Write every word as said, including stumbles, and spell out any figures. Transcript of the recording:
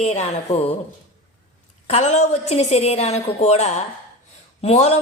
శరీరానికి, కలలో వచ్చిన శరీరానికి కూడా మూలం.